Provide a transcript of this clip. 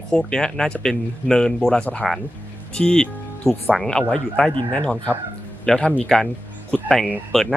โคกเนี้ยน่าจะเป็นเนินโบราณสถานที่ถูกฝังเอาไว้อยู่ใต้ดินแน่นอนครับ แล้วถ้ามีการขุดแต่งเปิดหน้า